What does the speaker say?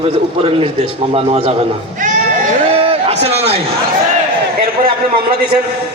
উপরের নির্দেশ, মামলা নেওয়া যাবে না। আছে না নাই? এরপরে আপনি মামলা দিয়েছেন।